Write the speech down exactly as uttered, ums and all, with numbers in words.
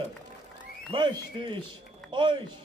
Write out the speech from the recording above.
Möchte ich euch